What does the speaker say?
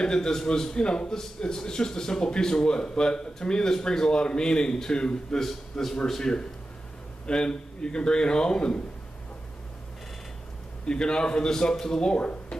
I did this was, you know, it's just a simple piece of wood, but to me this brings a lot of meaning to this verse here. And you can bring it home and you can offer this up to the Lord.